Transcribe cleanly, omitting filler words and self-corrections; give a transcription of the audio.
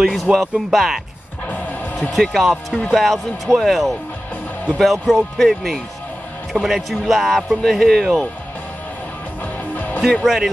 Please welcome back to kick off 2012, the Velcro Pigmies, coming at you live from the hill. Get ready,